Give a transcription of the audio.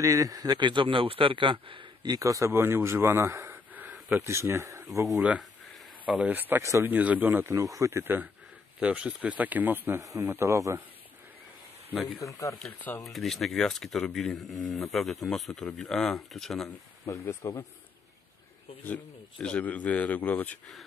Jakaś drobna usterka i kosa była nieużywana praktycznie w ogóle, ale jest tak solidnie zrobione, ten uchwyty, te wszystko jest takie mocne, metalowe. Ten kartel cały. Kiedyś na gwiazdki to robili, naprawdę to mocno to robili. A, tu trzeba, masz gwiazdkowy? Żeby wyregulować.